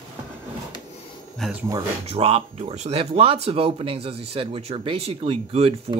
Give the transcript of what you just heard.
That is more of a drop door. So they have lots of openings, as I said, which are basically good for